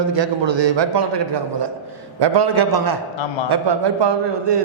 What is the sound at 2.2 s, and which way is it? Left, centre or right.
A man's voice, right.